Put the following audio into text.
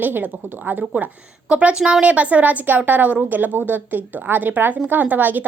ಹೇಳಬಹುದು. ಆದರೂ ಕೂಡ ಕೊಪ್ಪಳ ಚುನಾವಣೆ ಬಸವರಾಜ್ ಕ್ಯಾವಟರ್ ಅವರು ಗೆಲ್ಲಬಹುದಾಗಿತ್ತು. ಆದರೆ ಪ್ರಾಥಮಿಕ ಹಂತವಾಗಿ.